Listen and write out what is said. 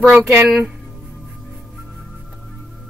Broken.